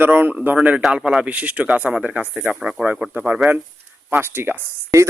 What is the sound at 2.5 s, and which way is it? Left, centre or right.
Speech, centre.